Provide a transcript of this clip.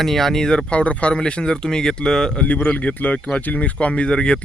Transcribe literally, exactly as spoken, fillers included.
आणि आणि जर पावडर फॉर्म्युलेशन जर तुम्ही घेतलं, लिबरल घेतलं किंवा चिलमिक्स कॉम्बी जर घेतलं.